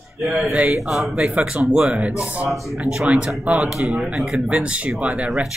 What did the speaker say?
They focus on words and trying to argue and convince you by their rhetoric.